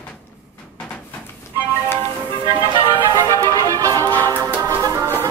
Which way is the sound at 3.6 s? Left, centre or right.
Right.